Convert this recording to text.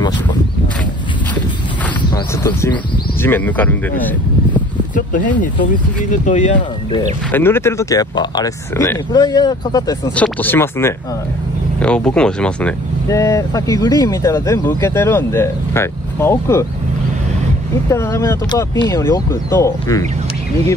ましょうか。あ、ちょっと地面ぬかるんでるし。はい、ちょっと変に飛びすぎると嫌なんで。濡れてる時はやっぱあれっすよね。フライヤーかかったりするんですよ。ちょっとしますね。はい。僕もしますね。で、さっきグリーン見たら全部受けてるんで、はい。まあ奥行ったらダメなとこはピンより奥と、右。